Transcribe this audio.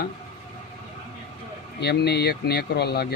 એમને એક નેકરો લાગે.